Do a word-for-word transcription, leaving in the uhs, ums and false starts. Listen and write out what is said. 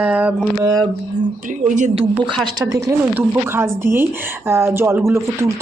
ওই যে দুব্বো ঘাসটা দেখলেন, ওই দুব্বো ঘাস দিয়েই জলগুলোকে তুলতে।